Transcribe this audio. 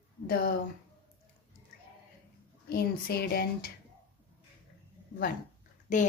The incident 1. They